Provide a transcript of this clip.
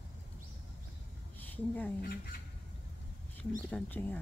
신장이 신부전증이.